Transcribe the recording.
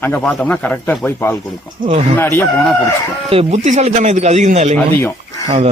அங்க பார்த்தோம்னா கரெக்டா போய் பால் கொடுக்கும். முன்னாடியே போனா பிடிச்சிக்கும். புத்திசாலித்தனம் இதுக்கு அதிகம் தான் இல்லைங்க? அதிகம்.